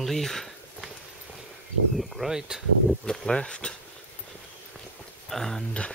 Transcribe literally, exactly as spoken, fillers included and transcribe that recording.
Leaf. Look right, look left, and.